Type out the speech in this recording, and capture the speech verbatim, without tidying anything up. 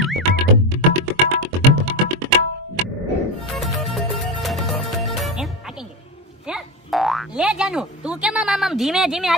હે, આ કેમ ગઈ? હે? લે જાનુ, તું કેમ આમ આમ આમ ધીમે ધીમે?